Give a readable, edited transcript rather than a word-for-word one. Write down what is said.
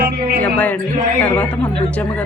ఈ అబ్బాయి అండి. తర్వాత మన బుజ్జమ్మ గారు.